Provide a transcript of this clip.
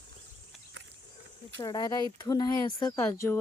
हे चढायला इथून आहे असं काजू.